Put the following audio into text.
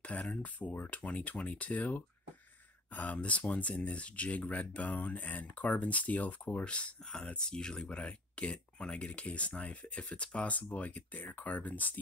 pattern for 2022. This one's in this Jig Redbone and carbon steel, of course. That's usually what I get when I get a case knife. If it's possible, I get their carbon steel.